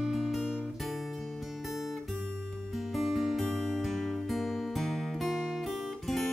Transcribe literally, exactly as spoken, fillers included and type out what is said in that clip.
(no speech)